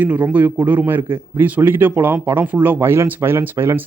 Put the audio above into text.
ரொம்பவே கொடூரமாக இருக்கு. இப்படி சொல்லிக்கிட்டே போகலாம். படம் ஃபுல்லாக violence violence violence.